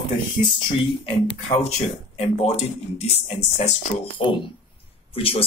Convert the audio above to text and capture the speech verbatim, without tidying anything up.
The history and culture embodied in this ancestral home, which was